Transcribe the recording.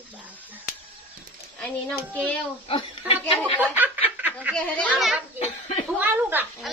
ອັນນີ້ນ້ອງແກ້ວ ນ້ອງແກ້ວ ນ້ອງແກ້ວໃຫ້ໄດ້ເອົາ ເອົາລູກອ່ະ.